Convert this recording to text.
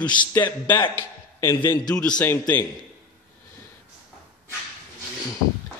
You step back and then do the same thing.